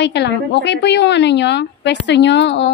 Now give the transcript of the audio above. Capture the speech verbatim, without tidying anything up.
Okay ka lang. Okay po yung ano nyo, pwesto nyo. O.